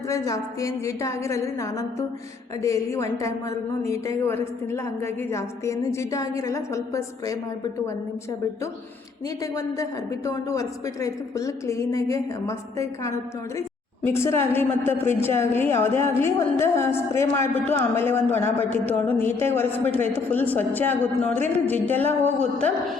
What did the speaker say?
ಅಂದರೆ ಜಾಸ್ತಿ ಏನು ಜಿಡ್ಡು ಆಗಿರಲ್ಲ ರೀ. ನಾನಂತೂ daily one time ಆದ್ರೂ ನೀಟಾಗಿ ಒರೆಸ್ತೀನಿಲ್ಲ, ಹಾಗಾಗಿ ಜಾಸ್ತಿ ಏನು ಜಿಡ್ಡು ಆಗಿರಲ್ಲ. ಸ್ವಲ್ಪ ಸ್ಪ್ರೇ ಮಾಡಿಬಿಟ್ಟು ಒಂದು ನಿಮಿಷ ಬಿಟ್ಟು ನೀಟಾಗಿ ಒಂದು ಅರ್ಬಿ ತೊಗೊಂಡು ಒರೆಸ್ಬಿಟ್ರೆ ಆಯಿತು, ಫುಲ್ ಕ್ಲೀನಾಗಿ ಮಸ್ತಾಗಿ ಕಾಣುತ್ತೆ ನೋಡಿರಿ. ಮಿಕ್ಸರ್ ಆಗಲಿ ಮತ್ತು ಫ್ರಿಜ್ ಆಗಲಿ ಯಾವುದೇ ಆಗಲಿ ಒಂದು ಸ್ಪ್ರೇ ಮಾಡಿಬಿಟ್ಟು ಆಮೇಲೆ ಒಂದು ಒಣ ಬಟ್ಟೆ ತೊಗೊಂಡು ನೀಟಾಗಿ ಒರೆಸ್ಬಿಟ್ರೆ ಆಯಿತು, ಫುಲ್ ಸ್ವಚ್ಛ ಆಗುತ್ತೆ ನೋಡಿರಿ. ಅಂದರೆ ಜಿಡ್ಡೆಲ್ಲ ಹೋಗುತ್ತೆ.